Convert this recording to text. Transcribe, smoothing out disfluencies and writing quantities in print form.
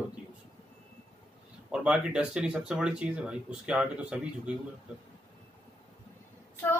होती है उसमें। और बाकी डेस्टिनी सबसे बड़ी चीज़ है भाई, उसके आगे तो सभी झुके हुए हैं। So.